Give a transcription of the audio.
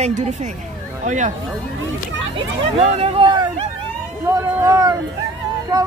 Do the thing. Oh yeah. Load their arm! Load their arm! Come.